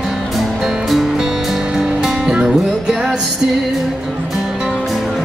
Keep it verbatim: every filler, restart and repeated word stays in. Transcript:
And the world got still.